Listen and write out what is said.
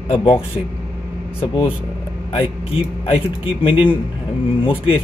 a box shape. Suppose I should keep maintain, mostly I